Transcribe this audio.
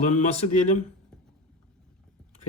Alınması diyelim.